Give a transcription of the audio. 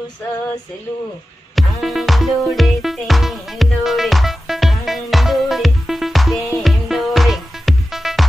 સસલું, આમ દોડે તેમ દોડે, આમ દોડે તેમ દોડે.